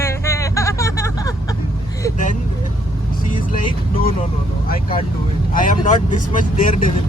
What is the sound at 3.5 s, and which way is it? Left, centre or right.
Speech, left.